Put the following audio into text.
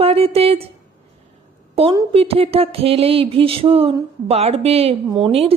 পারে তেজ? কোন পিঠেটা খেলেই ভীষণ বাড়বে মনের।